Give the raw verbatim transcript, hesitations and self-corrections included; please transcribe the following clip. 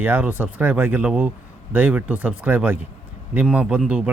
ಯಾರು ಸಬ್ಸ್ಕ್ರೈಬ್ ಆಗಿಲ್ಲವೋ ದಯವಿಟ್ಟು ಸಬ್ಸ್ಕ್ರೈಬ್ ಆಗಿ. ನಿಮ್ಮ ಬಂಧು.